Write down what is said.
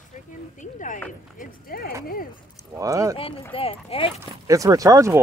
Freaking thing died. It's dead. His. What? His end is dead. Hey. It's rechargeable.